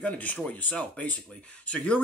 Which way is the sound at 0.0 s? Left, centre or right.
Left.